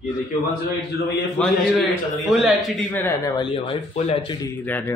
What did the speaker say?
ये देखिए 1080 में ये 108 फुल HD में रहने वाली है भाई, फुल HD रहने।